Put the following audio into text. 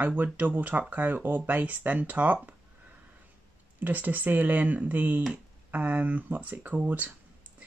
I would double top coat or base then top, just to seal in the, what's it called?